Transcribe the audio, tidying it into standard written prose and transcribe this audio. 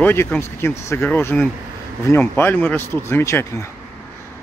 Родиком с каким-то загороженным. В нем пальмы растут. Замечательно.